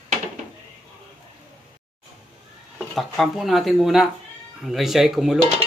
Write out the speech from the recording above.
Takpan po natin muna hanggang siya ay kumulo.